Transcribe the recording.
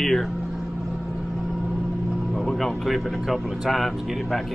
Here. But we're gonna clip it a couple of times, get it back